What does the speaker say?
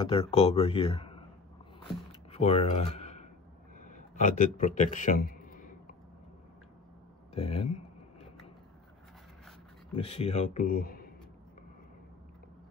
Another cover here for added protection. Then, let's see how to.